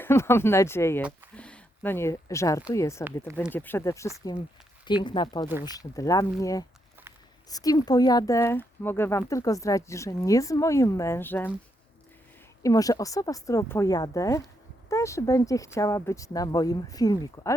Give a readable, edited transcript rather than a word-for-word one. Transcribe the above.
Mam nadzieję. No nie, żartuję sobie. To będzie przede wszystkim piękna podróż dla mnie. Z kim pojadę? Mogę Wam tylko zdradzić, że nie z moim mężem. I może osoba, z którą pojadę, też będzie chciała być na moim filmiku. Ale